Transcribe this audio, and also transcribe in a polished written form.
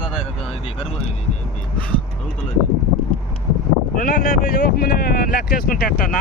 ఇది రుణాలు లేకపోతే ఇవ్వకముందే లెక్క చేసుకుంటే ఎట్టా?